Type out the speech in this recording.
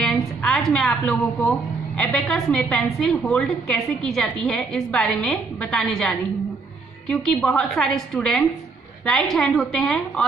friends, आज मैं आप लोगों को एबेकस में पेंसिल होल्ड कैसे की जाती है इस बारे में बताने जा रही हूँ, क्योंकि बहुत सारे students right hand होते हैं और